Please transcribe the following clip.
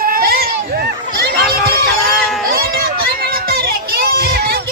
ಕಣ್ಣು.